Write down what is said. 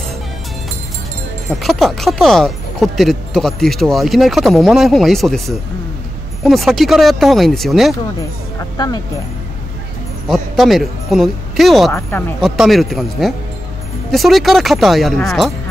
肩凝ってるとかっていう人は、いきなり肩揉まない方がいいそうです。この先からやった方がいいんですよね。そうです。温めて。温める。この手を温めるって感じですね。で、それから肩やるんですか？